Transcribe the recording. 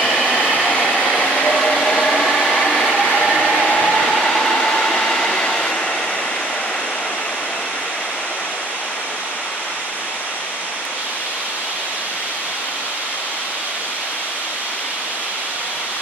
(no speech)